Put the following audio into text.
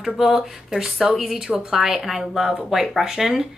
They're so easy to apply, and I love White Russian.